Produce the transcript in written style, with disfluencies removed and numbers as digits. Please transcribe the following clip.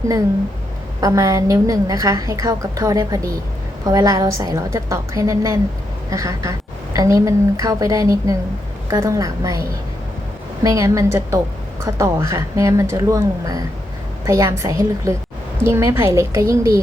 หนึ่งประมาณนิ้วหนึ่งนะคะ ให้เข้ากับท่อได้พอดี พอเวลาเราใส่เราจะตอกให้แน่น ๆนะคะ อันนี้มันเข้าไปได้นิดนึงก็ต้องเหลาใหม่ ไม่งั้นมันจะตกข้อต่อค่ะ ไม่งั้นมันจะร่วงลงมา พยายามใส่ให้ลึกๆ ยิ่งไม้ไผ่เล็กก็ยิ่งดี